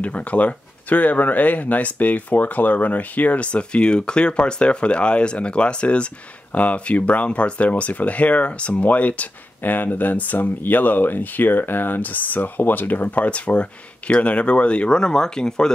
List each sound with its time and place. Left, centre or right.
0.0 s speech: left; by 15.7 s centre